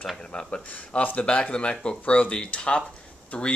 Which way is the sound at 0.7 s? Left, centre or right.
Left.